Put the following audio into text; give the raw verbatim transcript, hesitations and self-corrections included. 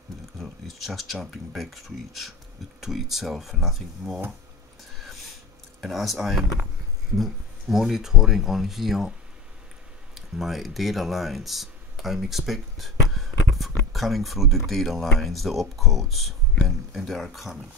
So it's just jumping back to each to itself, nothing more. And as I am monitoring on here my data lines, I'm expect coming through the data lines the opcodes, and, and they are coming.